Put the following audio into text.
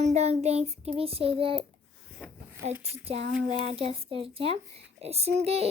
Long Legs gibi şeyler açacağım veya göstereceğim. Şimdi.